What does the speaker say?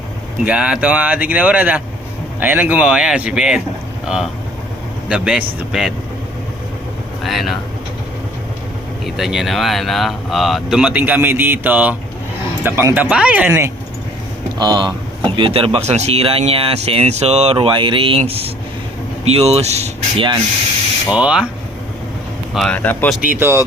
Gato ang ating na oras ah. Ayan ang gumawa yan, si Ped. Oh. The best, the Ped. Ayan oh. Kita niyo naman, oh. Oh, dumating kami dito. Dapang-dapayan eh. Oh, computer box ang sira niya, sensor, wirings, fuse, yan. Oh, ah. Oh, tapos dito.